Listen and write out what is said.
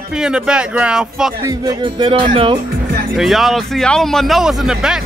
P in the background. Fuck these niggas, they don't know. And y'all don't see, y'all don't know what's in the back.